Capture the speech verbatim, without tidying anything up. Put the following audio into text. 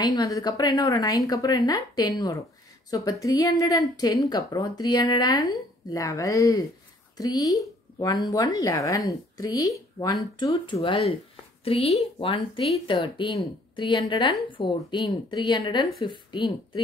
Nine வந்ததுக்கப்புறம் என்ன வரும்? நைனுக்கு அப்புறம் என்ன? டென் வரும். ஸோ இப்போ three hundred and டென்க்கு அப்புறம் three hundred and eleven, three one one eleven, three one two twelve, three one three thirteen, three hundred and fourteen, three hundred and fifteen, three.